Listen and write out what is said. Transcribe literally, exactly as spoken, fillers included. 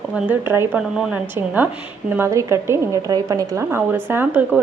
வந்து ட்ரை பண்ணணும்னு நினச்சிங்கன்னா இந்த மாதிரி கட்டி நீங்கள் ட்ரை பண்ணிக்கலாம். நான் ஒரு சாம்பிளுக்கு.